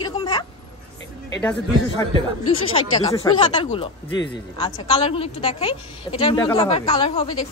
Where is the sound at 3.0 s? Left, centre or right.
Centre.